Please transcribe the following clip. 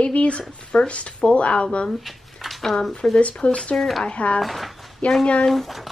WayV's first full album. For this poster, I have Yangyang,